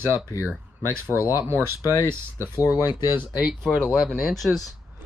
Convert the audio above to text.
Up here. Makes for a lot more space. The floor length is 8 foot 11 inches.